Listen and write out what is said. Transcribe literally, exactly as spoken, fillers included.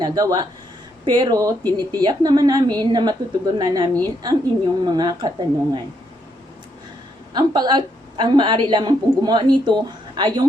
Ginagawa, pero tinitiyak naman namin na matutugunan namin ang inyong mga katanungan. Ang pag ang maaari lamang pong gumawa nito ay yung